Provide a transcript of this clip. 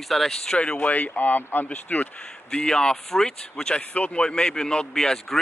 That I straight away understood. The frit, which I thought might maybe not be as